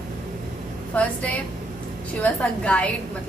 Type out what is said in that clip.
First day she was a guide.